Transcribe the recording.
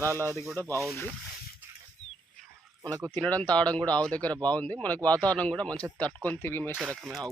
అది కూడా బాగుంది. మనకు తినడం తాగడం కూడా ఆవు దగ్గర బాగుంది. మనకు వాతావరణం కూడా మంచిగా తట్టుకొని తిరిగి మేసే రకమే ఆవు.